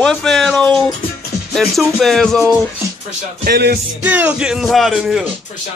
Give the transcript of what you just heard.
One fan on and two fans on, and it's still getting hot in here.